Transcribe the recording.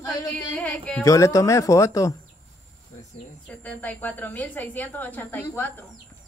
Yo le tomé foto. Pues sí. 74.684.